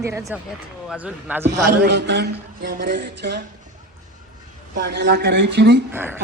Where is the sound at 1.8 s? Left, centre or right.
Right.